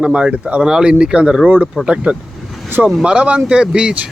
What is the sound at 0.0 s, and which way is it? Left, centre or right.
Speech, right.